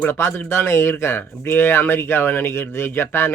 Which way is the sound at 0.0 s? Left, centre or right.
Left.